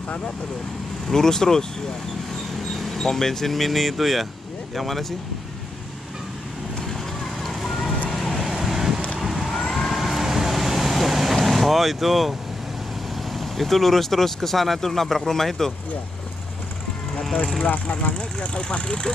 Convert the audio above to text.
Sana terus. Lurus terus. Iya. Pom bensin mini itu ya? Iya. Yang mana sih? Oh, itu. Itu lurus terus ke sana tuh nabrak rumah itu. Iya. Nggak tahu sebelah sananya, nggak tahu pas itu.